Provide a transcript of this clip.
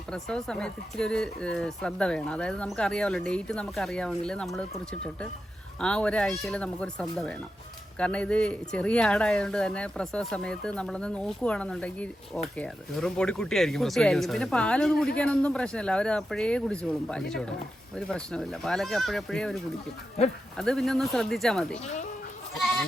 പ്രസവ സമയത്ത് ഇച്ചിരി ഒരു ശ്രദ്ധ വേണം. അതായത് നമുക്കറിയാമല്ലോ, ഡേറ്റ് നമുക്കറിയാമെങ്കിൽ നമ്മൾ കുറിച്ചിട്ടിട്ട് ആ ഒരാഴ്ചയിൽ നമുക്കൊരു ശ്രദ്ധ വേണം. കാരണം ഇത് ചെറിയ ആടായതുകൊണ്ട് തന്നെ പ്രസവ സമയത്ത് നമ്മളൊന്ന് നോക്കുകയാണെന്നുണ്ടെങ്കിൽ ഓക്കെ, അത് വെറും പൊടിക്കുട്ടിയായിരിക്കും. കുട്ടിയായിരിക്കും. പിന്നെ പാലൊന്നും കുടിക്കാനൊന്നും പ്രശ്നമില്ല, അവർ അപ്പോഴേ കുടിച്ചോളും പാല്, ഒരു പ്രശ്നമില്ല. പാലൊക്കെ അപ്പോഴപ്പോഴേ അവർ കുടിക്കും. അത് പിന്നെ ഒന്ന് ശ്രദ്ധിച്ചാൽ മതി.